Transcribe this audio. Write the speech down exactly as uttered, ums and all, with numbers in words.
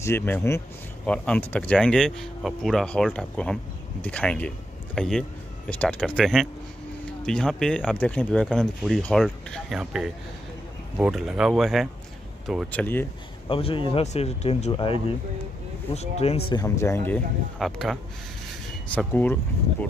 ये मैं हूँ और अंत तक जाएंगे और पूरा हॉल्ट आपको हम दिखाएंगे। आइए स्टार्ट करते हैं। तो यहाँ पे आप देख रहे हैं विवेकानंदपुरी हॉल्ट, यहाँ पे बोर्ड लगा हुआ है। तो चलिए अब जो इधर से ट्रेन जो आएगी उस ट्रेन से हम जाएंगे आपका शकूरपुर।